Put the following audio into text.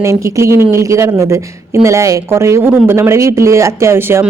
എനിക്ക് ക്ലീനിങ്ങിലേക്ക് കിടന്നത്. ഇന്നലെ കുറേ ഉറുമ്പ് നമ്മുടെ വീട്ടിൽ അത്യാവശ്യം.